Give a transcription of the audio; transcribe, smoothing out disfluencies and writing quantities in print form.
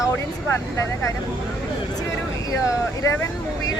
Audience പറഞ്ഞിട്ടുണ്ടായിരുന്ന കാര്യം ഇച്ചിരി ഒരു ഇരവൻ മൂവി.